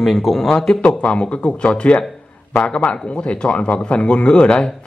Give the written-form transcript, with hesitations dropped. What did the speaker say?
Mình cũng tiếp tục vào một cái cuộc trò chuyện và các bạn cũng có thể chọn vào cái phần ngôn ngữ ở đây.